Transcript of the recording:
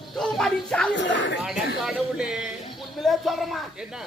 தூமாடி சாவுடா. அட கடவுளே. உண்மையிலே சொல்றேம்மா. என்ன?